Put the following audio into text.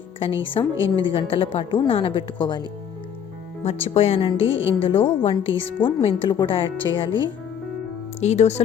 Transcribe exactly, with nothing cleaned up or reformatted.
కనీసం ఎనిమిది గంటల పాటు నానబెట్టుకోవాలి. మర్చిపోయానండి, ఇందులో one tea spoon మెంతులు కూడా యాడ్ చేయాలి. ఈ దోశ.